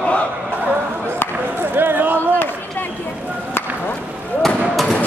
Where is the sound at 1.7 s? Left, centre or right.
Right.